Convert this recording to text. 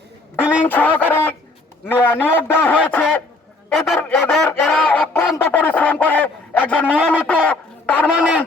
Billing সহকারী নিয়োগ দেওয়া হয়েছে। এরা অক্লান্ত পরিশ্রম করে একজন নিয়মিত পার্মানেন্ট।